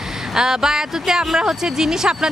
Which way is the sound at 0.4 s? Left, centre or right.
Centre.